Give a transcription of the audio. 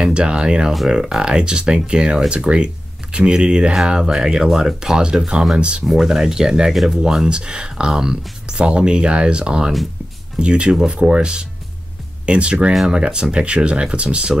And, you know, I just think, you know, it's a great community to have. I get a lot of positive comments more than I get negative ones. Follow me, guys, on YouTube, of course. Instagram, I got some pictures and I put some silly